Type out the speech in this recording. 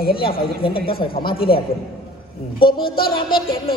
เห็นแล้ว ข่อยเห็นตั้งแต่ข่อยเข้ามาที่แรกพุ่น ปรบมือต้อนรับแม่แตนหน่อ